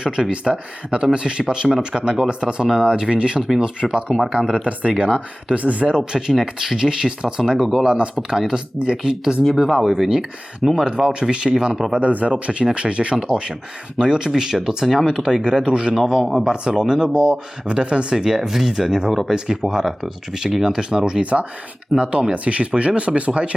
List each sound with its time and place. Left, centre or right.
0.0 s speech: right
6.0 s speech: centre
7.5 s speech: centre
7.9 s speech: right
9.6 s speech: centre
9.8 s speech: centre
11.9 s speech: right
14.0 s speech: centre
15.4 s speech: right; by 20.7 s centre
20.7 s speech: centre
21.9 s speech: right